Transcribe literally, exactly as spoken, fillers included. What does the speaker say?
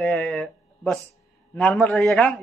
बस नॉर्मल रहिएगा।